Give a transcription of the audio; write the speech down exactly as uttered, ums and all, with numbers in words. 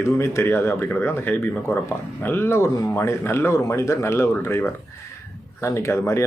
எதுவுமே தெரியாது அப்படிங்கிறதுக்கு அந்த ஹை பீமை குறைப்பாங்க. நல்ல ஒரு மனி நல்ல ஒரு மனிதர், நல்ல ஒரு டிரைவர். ஆனால் இன்றைக்கி அது மாதிரி.